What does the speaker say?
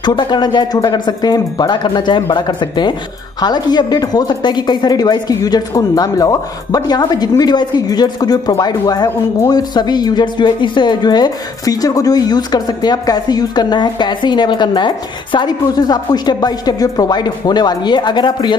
छोटा करना चाहे छोटा कर सकते हैं, बड़ा करना चाहे बड़ा कर सकते हैं। हालांकि ये अपडेट हो सकता है कि कई सारे डिवाइस के यूजर्स को ना मिला हो, बट यहाँ पे जितने भी डिवाइस के यूजर्स को जो प्रोवाइड हुआ है उन वो सभी यूजर्स जो है इस जो है फीचर को जो है यूज कर सकते हैं। आप कैसे यूज करना है, कैसे इनेबल करना है, सारी प्रोसेस आपको step by step जो प्रोवाइड होने वाली है। अगर आप